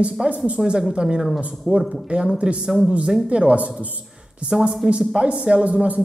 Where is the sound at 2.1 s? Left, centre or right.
Right.